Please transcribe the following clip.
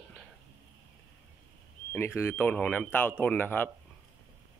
อันนี้คือต้นของน้ำเต้าต้นนะครับ